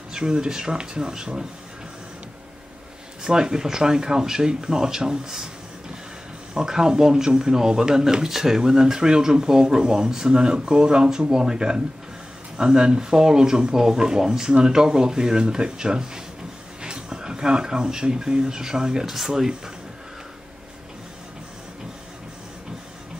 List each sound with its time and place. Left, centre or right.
0.1 s speech: right
3.3 s speech: centre
6.5 s speech: centre